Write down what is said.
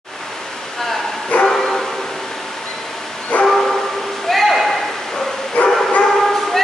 True.